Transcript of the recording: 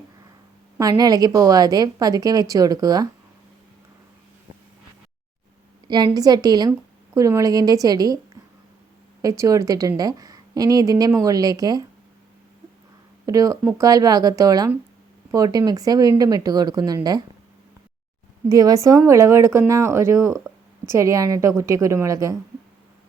മണ്ണ് ഇളകി പോവാതെ പതുക്കെ വെച്ച് കൊടുക്കുക. രണ്ട് ചട്ടിയിലും കുരുമുളകിന്റെ ചെടി വെച്ച് കൊടുത്തിട്ടുണ്ട്. ഇനി ഇതിന്റെ മുകളിലേക്ക് ഒരു മുക്കാൽ ഭാഗത്തോളം പോട്ടി മിക്സ് വീണ്ടും ഇട്ട് കൊടുക്കുന്നുണ്ട്. ദിവസവും വിളവെടുക്കുന്ന ഒരു ചെടിയാണ് കേട്ടോ കുറ്റി കുരുമുളക്.